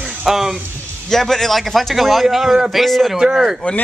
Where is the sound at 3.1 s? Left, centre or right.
Centre.